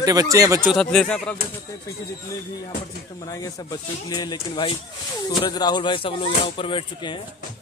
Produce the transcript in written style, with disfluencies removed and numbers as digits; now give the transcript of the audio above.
छोटे बच्चे हैं, बच्चों के साथ जैसे आप देख सकते हैं पीछे जितने भी यहाँ पर सिस्टम बनाए गए सब बच्चों के लिए। लेकिन भाई सूरज, राहुल भाई सब लोग यहाँ ऊपर बैठ चुके हैं।